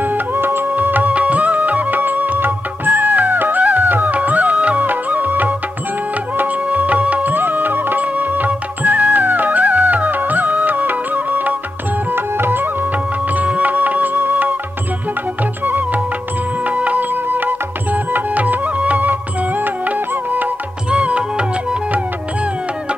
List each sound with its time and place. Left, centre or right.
0.0 s music: right
13.3 s music: right
15.6 s music: right
20.9 s music: centre